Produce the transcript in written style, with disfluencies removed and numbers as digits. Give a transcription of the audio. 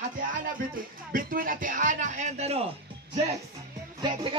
Ate Ana, between Ate Ana and ano, Jex. Teka.